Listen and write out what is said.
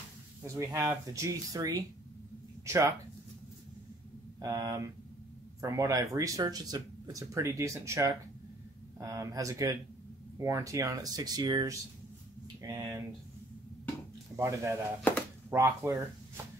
Is we have the G3 chuck. From what I've researched, it's a pretty decent chuck. Has a good warranty on it, 6 years, and I bought it at a Rockler.